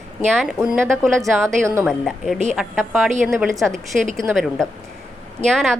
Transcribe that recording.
ഞാൻ ഉന്നതകുലജാതയൊന്നുമല്ല. എടീ അട്ടപ്പാടി എന്ന് വിളിച്ച് അധിക്ഷേപിക്കുന്നവരുണ്ട്. ഞാൻ.